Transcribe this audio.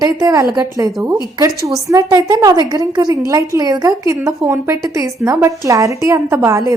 అయితే వెలగట్లేదు. ఇక్కడ చూసినట్టయితే నా దగ్గర ఇంకా రింగ్ లైట్ లేదుగా, కింద ఫోన్ పెట్టి తీసిన, బట్ క్లారిటీ అంత బాగాలేదు.